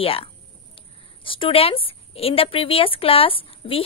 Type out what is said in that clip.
Students, in the previous class, we